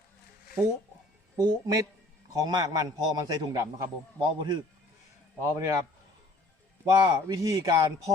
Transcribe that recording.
ปุเม็ดของหมากมัน เพาะมันใส่ถุงดำนะครับผม เว้าบ่ถืก เว้าบ่นี่ครับ ว่าวิธีการเพาะ